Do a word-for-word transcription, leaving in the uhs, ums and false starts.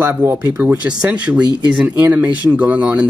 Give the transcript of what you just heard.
Live Wallpaper, which essentially is an animation going on in